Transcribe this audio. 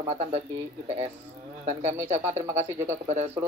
Kehormatan bagi ITS. Dan kami ucapkan terima kasih juga kepada seluruh